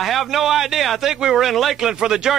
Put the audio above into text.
I have no idea. I think we were in Lakeland for the journey.